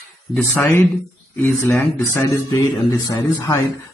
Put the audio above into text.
This side is length, this side is breadth, and this side is height.